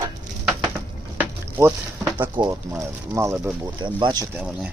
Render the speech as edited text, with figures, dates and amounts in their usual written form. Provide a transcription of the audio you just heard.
От тако от мали би бути. От бачите, вони.